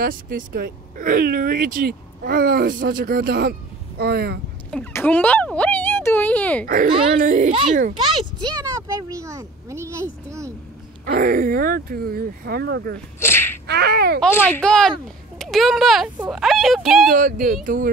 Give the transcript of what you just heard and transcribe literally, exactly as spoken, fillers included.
Ask this guy, Luigi. Oh, that was such a good dump. Oh yeah. Goomba? What are you doing here? I'm gonna eat you. Guys, shut up, everyone. What are you guys doing? I'm here to eat hamburger. Ow! Oh my god! Goomba! Are you okay? The, the, the